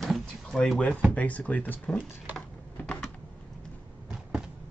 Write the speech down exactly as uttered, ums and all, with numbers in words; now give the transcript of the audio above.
To play with, basically, at this point.